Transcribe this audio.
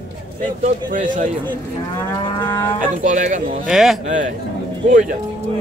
Tem todo preço aí, ó. É de um colega nosso. É? É. Cuida.